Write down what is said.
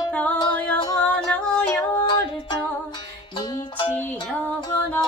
土曜の夜と日曜の。